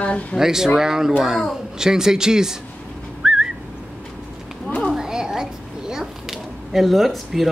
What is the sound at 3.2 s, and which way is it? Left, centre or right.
Whistling, centre.